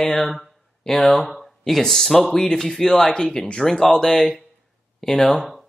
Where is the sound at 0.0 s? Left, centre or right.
Centre.